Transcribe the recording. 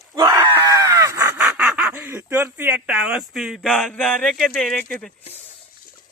ধরছি একটা অবস্থি, ধর ধর, রেখে দে রেখে দে।